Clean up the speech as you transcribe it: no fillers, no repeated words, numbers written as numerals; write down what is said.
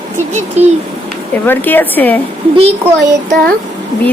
এবার কি আছে? বি কই এটা? বি।